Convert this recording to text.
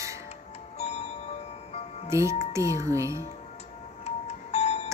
देखते हुए।